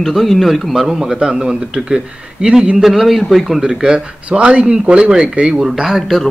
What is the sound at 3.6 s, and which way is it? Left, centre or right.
Speech, centre.